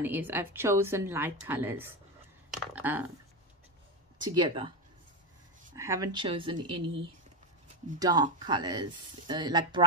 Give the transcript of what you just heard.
Is I've chosen light colors together. I haven't chosen any dark colors, like bright.